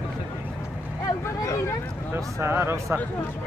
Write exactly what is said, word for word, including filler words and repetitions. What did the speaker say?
रौसा रौसा।